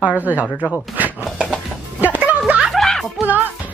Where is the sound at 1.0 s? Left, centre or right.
Right.